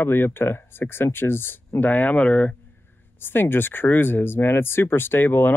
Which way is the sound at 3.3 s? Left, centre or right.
Left.